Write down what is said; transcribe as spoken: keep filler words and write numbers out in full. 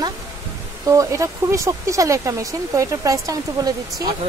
তো এটা খুবই শক্তিশালী একটা মেশিন। তো এটার প্রাইসটা আমি একটু বলে দিচ্ছি।